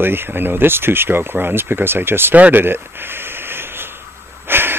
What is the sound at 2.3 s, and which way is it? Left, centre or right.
Speech, right.